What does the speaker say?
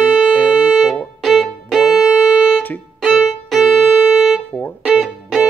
3 and 4 and 1, 2 and 3, 4 and 1.